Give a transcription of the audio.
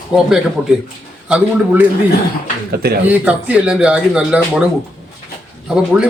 കോപ്പയൊക്കെ പൊട്ടി. അതുകൊണ്ട് പുള്ളി എന്ത് ചെയ്യും, ഈ കത്തിയെല്ലാം രാഗി നല്ല മുന കൂട്ടും. അപ്പോൾ പുള്ളി.